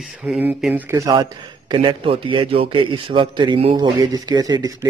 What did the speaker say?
इन pins के साथ connect होती है, जो कि इस वक्त रिमूव हो गई, जिसकी वजह से डिस्प्ले।